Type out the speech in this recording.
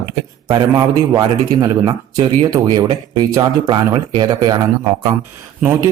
പരമാവധി വാലിഡിറ്റി നൽകുന്ന ചെറിയ തുകയുടെ റീചാർജ് പ്ലാനുകൾ ഏതൊക്കെയാണെന്ന് നോക്കാം. 100.